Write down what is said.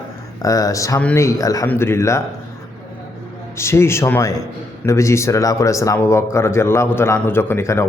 সামনেই আলহামদুলিল্লাহ। সেই সময় নবীজি সাল্লাল্লাহু আলাইহি সাল্লাম আবু বকর রাদিয়াল্লাহু তাআলা আনহু যখন এখানে।